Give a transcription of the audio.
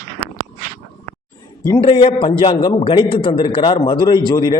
இன்றைய பஞ்சாங்கம் கணித்து தந்திருக்கிறார் மதுரை ஜோதிடர்.